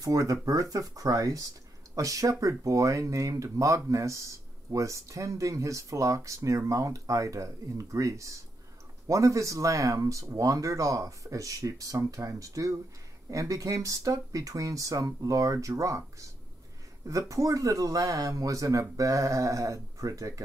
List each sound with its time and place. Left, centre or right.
0.0 s speech: right